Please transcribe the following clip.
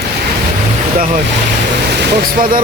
এটা হয়। কক্সবাজার।